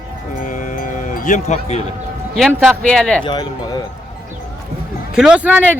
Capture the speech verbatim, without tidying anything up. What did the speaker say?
Ee, yem takviyeli. Yem takviyeli. Yaylım var, evet. Kilosuna ne?